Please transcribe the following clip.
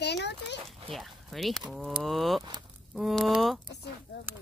Then I'll do it. Yeah. Ready? Oh. Oh.